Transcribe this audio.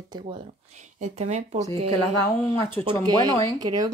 Este cuadro este mes porque... Sí, es que le has dado un achuchón bueno, ¿eh? Creo.